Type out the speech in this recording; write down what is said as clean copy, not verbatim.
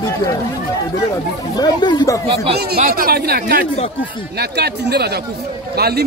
Ebele babiki, mais mingi bakufi. Bato baki na kati. Bakufi. Na kati nde bato bakufi.